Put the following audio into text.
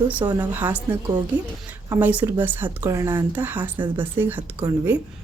So ನಾವು ಹಾಸನಕ್ಕೆ ಹೋಗಿ ಆ ಮೈಸೂರು ಬಸ್ ಹತ್ಕೊಳ್ಳೋಣ ಅಂತ ಹಾಸನದ ಬಸ್ಸಿಗೆ ಹತ್ಕೊಂಡ್ವಿ.